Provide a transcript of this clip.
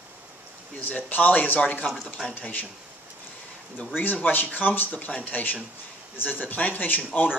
Is that Polly has already come to the plantation. And the reason why she comes to the plantation is that the plantation owner,